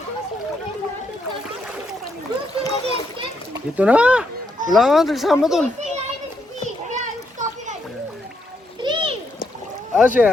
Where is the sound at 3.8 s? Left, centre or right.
Centre.